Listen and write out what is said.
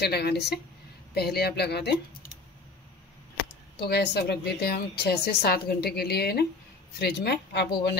लगाने से पहले आप लगा दें। तो गैस सब रख देते हैं हम 6 से 7 घंटे के लिए इन्हें फ्रिज में। आप ओवरनाइट।